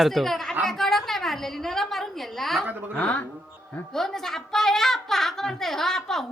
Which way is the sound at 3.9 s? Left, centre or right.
Centre.